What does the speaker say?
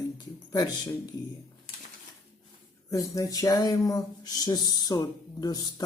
Перша дія. Визначаємо 600 до 100.